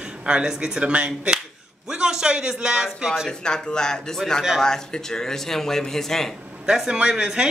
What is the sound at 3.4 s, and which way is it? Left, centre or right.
Speech, centre.